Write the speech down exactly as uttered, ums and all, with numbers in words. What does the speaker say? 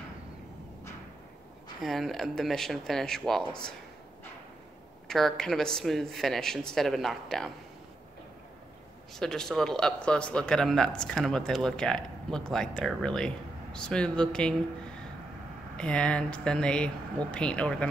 And the Mission Finish walls, which are kind of a smooth finish instead of a knockdown. So just a little up close look at them. That's kind of what they look at, look like. They're really smooth looking, and then they will paint over them.